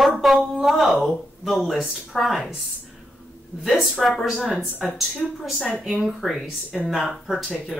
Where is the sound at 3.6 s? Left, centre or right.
Centre.